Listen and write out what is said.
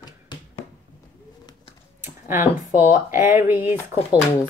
And for Aries couples.